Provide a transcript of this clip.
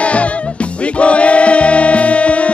Wiko e.